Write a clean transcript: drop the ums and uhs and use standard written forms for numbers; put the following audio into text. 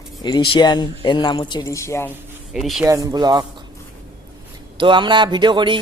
রিশিয়ান, এর নাম হচ্ছে রিশিয়ান, রিশিয়ান ব্লগ। তো আমরা ভিডিও করি।